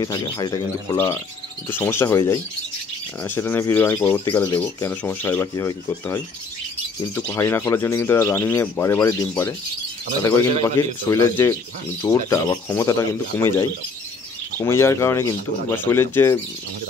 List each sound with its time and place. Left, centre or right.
0.0 s speech: centre
10.8 s speech: centre